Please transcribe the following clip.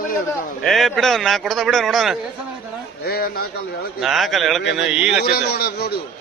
ಏ ಬಿಡ, ನಾ ಕೊಡ್ತಾ ಬಿಡ, ನೋಡೋಣ. ಏ, ನಾಲ್ಕಲ್ಲ. ನಾಲ್ಕಲ್ಲ ಹೇಳಕ್ಕೇನು ಈಗ ಹಚ್ಚೈತೆ. ನೋಡಿ.